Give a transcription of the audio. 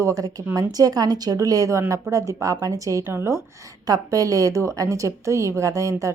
ఒకరికి మంచే కానీ చెడు లేదు అన్నప్పుడు అది ఆ పని చేయటంలో తప్పే లేదు అని చెప్తూ ఈ కథ ఇంత.